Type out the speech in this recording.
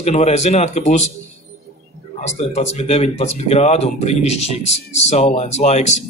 Gan varēja zināt, ka būs 18, 19 grādi un brīnišķīgs saulains laiks.